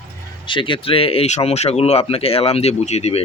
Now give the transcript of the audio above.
সেক্ষেত্রে এই সমস্যাগুলো আপনাকে অ্যালার্ম দিয়ে বুঝিয়ে দিবে।